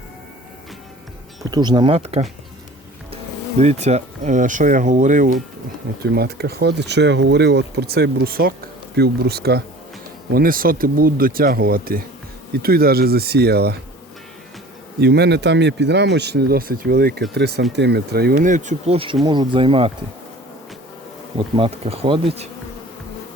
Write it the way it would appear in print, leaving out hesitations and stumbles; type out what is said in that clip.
Потужна матка. Дивіться, що я говорив, от і матка ходить, що я говорив от про цей брусок, пів бруска. Вони соти будуть дотягувати. І тут навіть засіяла. І в мене там є підрамочне досить велике, 3 см. І вони цю площу можуть займати. От матка ходить.